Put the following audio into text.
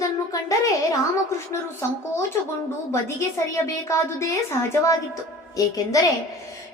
ಕಂಡರೆ ರಾಮಕೃಷ್ಣರು ಸಂಕೋಚಗೊಂಡು ಬದಿಗೆ ಸರಿಯಬೇಕಾದುದೇ ಸಹಜವಾಗಿತ್ತು. ಏಕೆಂದರೆ